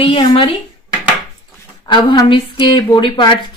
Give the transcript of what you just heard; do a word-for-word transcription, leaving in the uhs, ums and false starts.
ये हमारी। अब हम इसके बॉडी पार्ट।